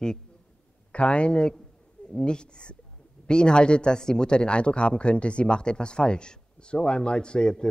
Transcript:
Die nichts beinhaltet, dass die Mutter den Eindruck haben könnte, sie macht etwas falsch. So I might say it this